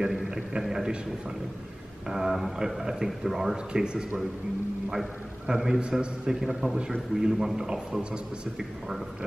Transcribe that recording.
Getting any additional funding. I think there are cases where it might have made sense to take in a publisher if we really wanted to offload some specific part of the